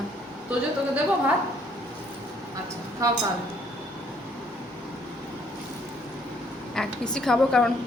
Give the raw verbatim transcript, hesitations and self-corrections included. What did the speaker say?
তোজো, তোকে দেবো ভাত? আচ্ছা খাও তাহলে। এক পিসই খাবো, কারণ।